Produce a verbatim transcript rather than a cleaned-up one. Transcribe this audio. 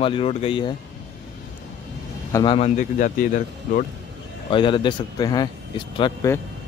वाली रोड गई है, हनुमान मंदिर की जाती है इधर रोड। और इधर देख सकते हैं इस ट्रक पे।